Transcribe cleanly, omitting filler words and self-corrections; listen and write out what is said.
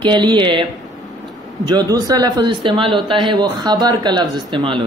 के लिए जो दूसरा लफ्ज़ इस्तेमाल होता है वो ख़बर का लफ्ज़ इस्तेमाल।